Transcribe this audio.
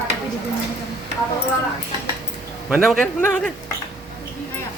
Mana makan? Mana makan?